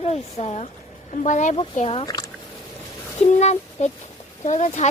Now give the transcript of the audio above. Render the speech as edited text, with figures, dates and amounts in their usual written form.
있어요. 한번 해볼게요. 저는.